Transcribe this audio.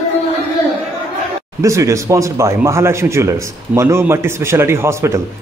This video is sponsored by Mahalakshmi Jewelers, Manu Multi Speciality Hospital,